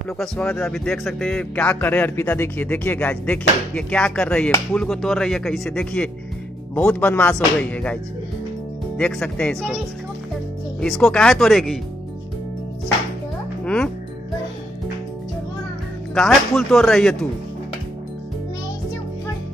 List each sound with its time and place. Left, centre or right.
0.2 s speech: centre
10.8 s speech: centre
16.2 s speech: centre